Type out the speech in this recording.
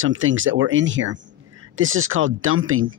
Some things that were in here. This is called dumping.